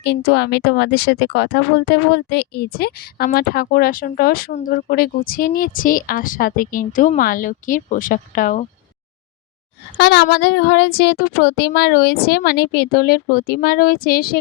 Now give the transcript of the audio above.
কিন্তু আমি তোমাদের সাথে কথা বলতে বলতে এই যে আমার ঠাকুর আসনটাও সুন্দর করে গুছিয়ে নিচ্ছি, আর সাথে কিন্তু মা লক্ষ্মীর পোশাকটাও। আর আমাদের ঘরে যেহেতু প্রতিমা রয়েছে, মানে পেতলের প্রতিমা রয়েছে, সে